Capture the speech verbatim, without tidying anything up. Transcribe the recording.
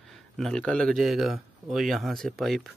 नलका लग जाएगा और यहाँ से पाइप।